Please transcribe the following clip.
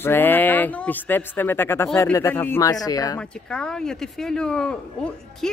Πιστέψτε με, τα καταφέρνετε θαυμάσια. Πραγματικά, γιατί θέλω και.